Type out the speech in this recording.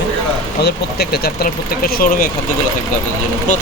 আমাদের প্রত্যেকটা চারতলার প্রত্যেকটা শোরুমে খাদ্যগুলো থাকবে আপনাদের জন্য।